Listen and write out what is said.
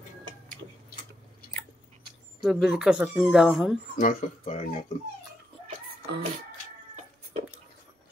Bibili ka sa tindahan. Nasa parang niya.